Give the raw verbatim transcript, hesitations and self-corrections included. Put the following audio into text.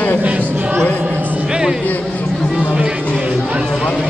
Ici, ouais, ici, ils sont toujours avec euh, Carnaval.